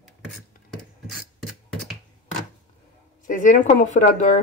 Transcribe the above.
Vocês viram como o furador